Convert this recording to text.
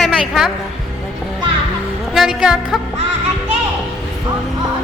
ใหม่ครับ นาฬิกาครับ อาเต้